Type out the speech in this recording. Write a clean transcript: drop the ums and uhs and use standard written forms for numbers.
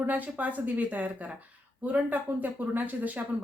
पुरणाचे 5 दिवे तयार करा. पुरण टाकून त्या पुरणाचे जसे आपण